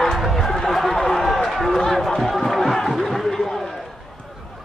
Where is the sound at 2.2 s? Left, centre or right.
Centre.